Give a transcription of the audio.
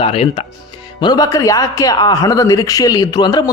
ಅಂತ. ಮನು ಭಾಕರ್ ಯಾಕೆ ಆ ಹಣದ ನಿರೀಕ್ಷೆಯಲ್ಲಿ ಇದ್ರು ಅಂದ್ರೆ,